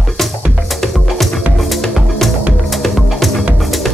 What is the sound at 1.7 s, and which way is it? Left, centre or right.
Music, centre.